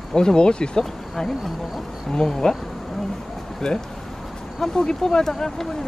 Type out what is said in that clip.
어디서 먹을 수 있어? 아니, 못 먹어. 못 먹는 거야? 응. 그래? 한 포기 뽑아다가 할머니.